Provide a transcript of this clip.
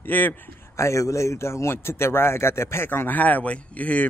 Yeah. I went, took that ride, got that pack on the highway. You hear